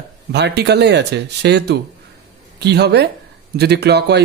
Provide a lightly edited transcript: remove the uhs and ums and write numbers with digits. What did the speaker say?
ভার্টিক্যালেই আছে, সেহেতু কি হবে? যদি ক্লকওয়াইজ।